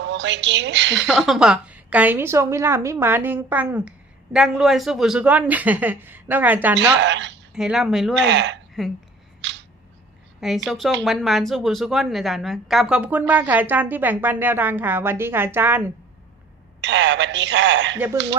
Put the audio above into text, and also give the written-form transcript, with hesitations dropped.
บ่ค่อยเก่ง บ่ไก่มีโชคมีลาภมีหมาเฮงปัง ดังรวยสุผู้สุคน เนาะค่ะอาจารย์เนาะ ค่ะ ให้ร่ำให้รวย ค่ะ ให้โชคๆมันๆสุผู้สุคนอาจารย์ว่ากราบขอบคุณมากค่ะอาจารย์ที่แบ่งปันแนวทางค่ะสวัสดีค่ะอาจารย์ ค่ะสวัสดีค่ะ อย่าเพิ่ง